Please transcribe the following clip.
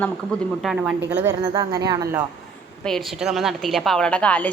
നമുക്ക് ബുദ്ധിമുട്ടാണ്. വണ്ടികൾ വരുന്നത് അങ്ങനെയാണല്ലോ. പേടിച്ചിട്ട് നമ്മൾ നടത്തിയില്ല. അപ്പോൾ അവളുടെ കാലിൽ.